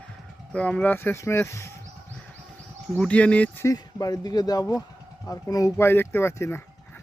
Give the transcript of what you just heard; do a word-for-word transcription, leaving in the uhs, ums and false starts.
তো আমরা শেষমেশ গুটিয়ে নিচ্ছি, বাড়ির দিকে যাবো, আর কোনো উপায় দেখতে পাচ্ছি না।